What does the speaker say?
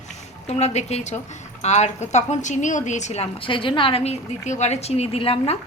তোমরা দেখেইছো। আর তখন চিনিও দিয়েছিলাম, সেই জন্য আর আমি দ্বিতীয়বারে চিনি দিলাম না।